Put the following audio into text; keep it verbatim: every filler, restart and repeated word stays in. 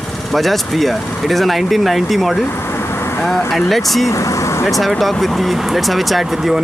Bajaj Priya. It is a nineteen ninety model, uh, and let's see, let's have a talk with the, let's have a chat with the owner.